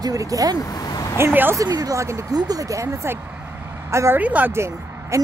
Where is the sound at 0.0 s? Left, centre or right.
Right.